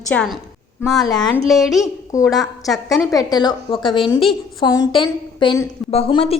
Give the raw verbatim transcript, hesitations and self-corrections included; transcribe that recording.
ఇచ్చాను. మా land lady కూడా చక్కని పెట్టెలో ఒక వెండి ఫౌంటెన్ పెన్ బహుమతి.